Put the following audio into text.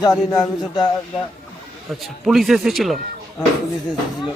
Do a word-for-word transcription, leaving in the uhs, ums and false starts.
জানি না আমি সেটা। আচ্ছা, পুলিশ এসেছিল? হ্যাঁ, পুলিশ এসেছিল।